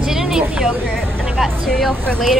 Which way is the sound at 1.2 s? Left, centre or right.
Centre.